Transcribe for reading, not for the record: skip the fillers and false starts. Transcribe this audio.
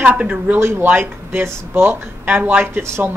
Happen to really like this book and liked it so